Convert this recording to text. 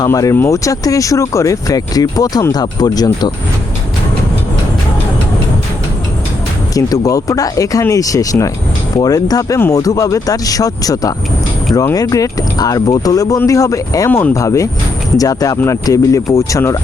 খামারের মৌচাক থেকে শুরু করে ফ্যাক্টরির প্রথম ধাপ পর্যন্ত। কিন্তু গল্পটা এখানেই শেষ নয়। পরের ধাপে মধু পাবে তার স্বচ্ছতা, রঙের গ্রেড আর বোতলে বন্দি হবে এমনভাবে যাতে আপনার টেবিলে পৌঁছানোর।